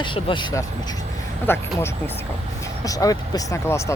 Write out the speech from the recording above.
Що 24-му чуть. Ну так, може, комусь цікаво. Тож, а ви підписуйтесь на канал, ставте.